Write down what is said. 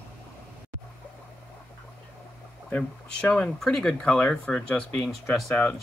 They're showing pretty good color for just being stressed out and